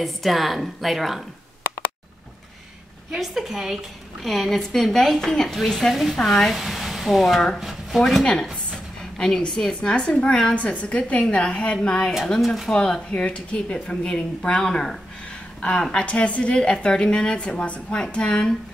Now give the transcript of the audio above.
Is done later on. Here's the cake, and it's been baking at 375 for 40 minutes. And you can see it's nice and brown, so it's a good thing that I had my aluminum foil up here to keep it from getting browner. I tested it at 30 minutes. It wasn't quite done.